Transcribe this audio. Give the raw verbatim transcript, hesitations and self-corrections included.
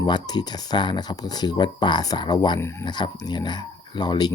วัดที่จะสร้างนะครับก็คือวัดป่าสารวันนะครับเนี่ยนะลอลิง